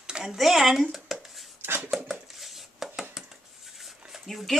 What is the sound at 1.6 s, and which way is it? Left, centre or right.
Dishes, right.